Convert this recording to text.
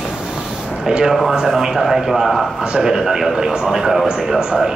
16番線の三鷹駅は発車ベル鳴りを取ります。お願いをお寄せください。